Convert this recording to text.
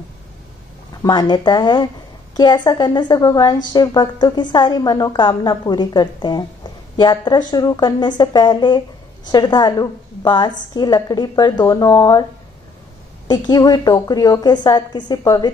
मान्यता है कि ऐसा करने से भगवान शिव भक्तों की सारी मनोकामना पूरी करते हैं। यात्रा शुरू करने से पहले श्रद्धालु बांस की लकड़ी पर दोनों ओर टिकी हुई टोकरियों के साथ किसी पवित्र।